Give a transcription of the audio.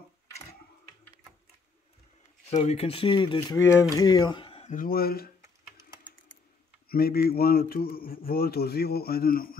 So we can see that we have here as well maybe 1 or 2 volt or 0, I don't know.